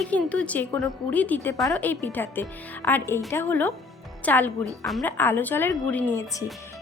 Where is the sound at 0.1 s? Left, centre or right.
Centre.